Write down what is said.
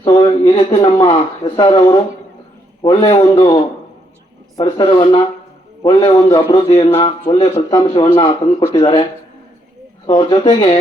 So ಈ ರೀತಿ ನಮ್ಮ SR ಅವರು ಒಳ್ಳೆಯ ಒಂದು ಪರಿಸರವನ್ನು, ಒಳ್ಳೆಯ ಒಂದು ಅಭಿವೃದ್ಧಿಯನ್ನು, ಒಳ್ಳೆಯ ಫಲಿತಾಂಶವನ್ನು ತಂದುಕೊಟ್ಟಿದ್ದಾರೆ. ಸೊ ಅವ್ರ ಜೊತೆಗೆ.